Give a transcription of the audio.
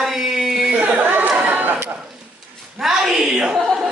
Maddie! Maddie!